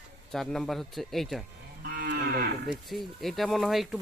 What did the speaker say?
4 number হচ্ছে এইটা, আমরা একটু দেখছি। এটা মনে হয় একটু।